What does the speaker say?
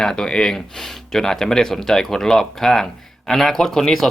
ตัวเอง จนอาจจะไม่ได้สนใจคนรอบข้าง อนาคตคนนี้สด